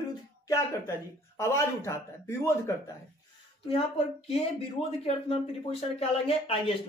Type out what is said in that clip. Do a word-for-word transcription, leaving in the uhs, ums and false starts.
विरुद्ध क्या करता है जी, आवाज उठाता है, विरोध करता है। तो यहाँ पर के विरोध के अर्थ में हम प्रीपोजिशन क्या लेंगे, अगेंस्ट।